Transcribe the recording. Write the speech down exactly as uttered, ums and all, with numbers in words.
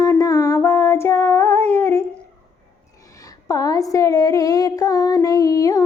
નાવા જાય રે. પાછળ રે કનૈયો.